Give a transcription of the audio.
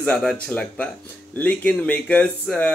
ज़्यादा अच्छा लगता, लेकिन मेकर्स।